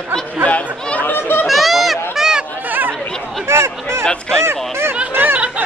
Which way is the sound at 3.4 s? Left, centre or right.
Right.